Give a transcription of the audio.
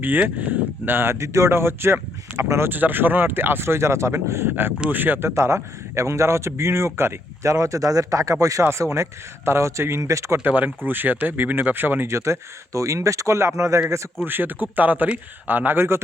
বিয়ে। দ্বিতীয়টা হচ্ছে আপনারা হচ্ছে যারা শরণার্থী আশ্রয় যারা চাবেন ক্রোয়েশিয়াতে তারা, এবং যারা হচ্ছে বিনিয়োগকারী, যারা হচ্ছে যাদের টাকা পয়সা আছে অনেক, তারা হচ্ছে ইনভেস্ট করতে পারেন ক্রোয়েশিয়াতে বিভিন্ন ব্যবসা বাণিজ্যতে। তো ইনভেস্ট করলে আপনারা দেখা গেছে ক্রোয়েশিয়াতে খুব তাড়াতাড়ি নাগরিকত্ব।